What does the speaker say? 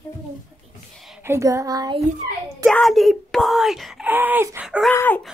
Hey guys, Danny Boy is right.